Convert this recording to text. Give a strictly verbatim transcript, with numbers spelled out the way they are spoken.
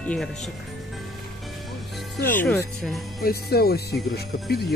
Іграшок. Що Це ось, це? Ось це ось іграшка. Під.